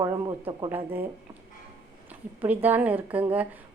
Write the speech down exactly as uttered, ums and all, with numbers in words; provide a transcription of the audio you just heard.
குழம்பு ஊற்றக்கூடாது. இப்படி தான் இருக்குங்க.